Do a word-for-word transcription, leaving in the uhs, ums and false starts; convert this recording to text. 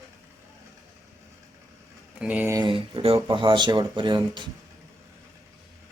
आणि व्हिडिओ पहा शेवटपर्यंत.